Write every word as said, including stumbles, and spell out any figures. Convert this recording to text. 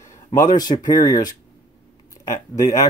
Mother Superior's, the